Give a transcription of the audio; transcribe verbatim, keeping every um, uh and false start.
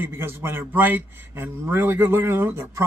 Because when they're bright and really good looking, they're probably